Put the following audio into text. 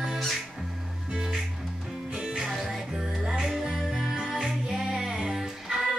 It felt like ooh la la la, yeah.